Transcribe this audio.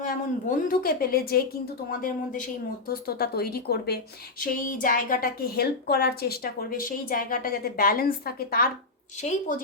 এমন বন্ধুকে পেলে যে কিন্তু তোমাদের মধ্যে সেই মধ্যস্থতা তৈরি করবে, সেই জায়গাটাকে হেল্প করার চেষ্টা করবে, সেই জায়গাটা যাতে ব্যালেন্স থাকে তার সেই।